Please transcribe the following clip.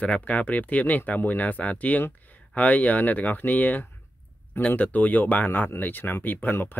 សម្រាប់ការប្រៀបធៀបនេះតើមួយណាស្អាតជាងហើយអ្នកទាំងអស់គ្នានឹងទទួលយកបានអត់នៅឆ្នាំ2020?